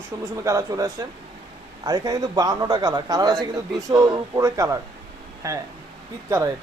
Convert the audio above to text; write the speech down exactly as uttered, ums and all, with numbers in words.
সুন্দর সুন্দর কালার চলে আসে। আর এখানে কিন্তু বাহান্নটা কালার কালার আছে কিন্তু দুশোর উপরে কালার। হ্যাঁ, পিত কালার এটা।